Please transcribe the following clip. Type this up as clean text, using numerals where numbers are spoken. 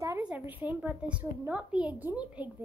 That is everything, but this would not be a guinea pig video.